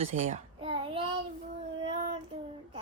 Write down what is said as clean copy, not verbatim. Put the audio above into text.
주세요. 노래 불러주세요.